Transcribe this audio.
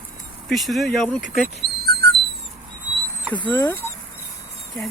Bir sürü yavru köpek. Kızı. Gel.